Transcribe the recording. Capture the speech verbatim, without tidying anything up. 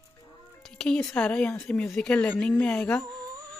ठीक है, ये सारा यहाँ से म्यूज़िकल लर्निंग में आएगा।